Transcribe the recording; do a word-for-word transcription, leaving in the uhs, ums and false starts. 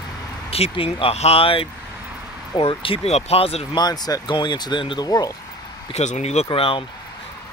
Keeping a high or keeping a positive mindset going into the end of the world. Because when you look around